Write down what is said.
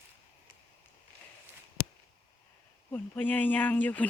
พุ่นพ่อใหญ่ย่างอยู่พุ่น